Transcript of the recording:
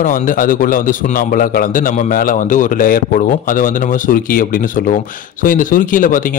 அப்புறம் வந்து அதுக்குள்ளே வந்து சுண்ணாம்பெல்லாம் கலந்து நம்ம மேலே வந்து ஒரு லேயர் போடுவோம். அதை வந்து நம்ம சுருக்கி அப்படின்னு சொல்லுவோம். ஸோ இந்த சுருக்கியில் பார்த்தீங்க.